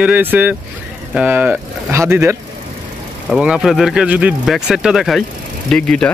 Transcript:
রয়েছে হাদিদের। এবং আপনাদেরকে যদি ব্যাক সাইডটা দেখাই, ডিগ্গিটা।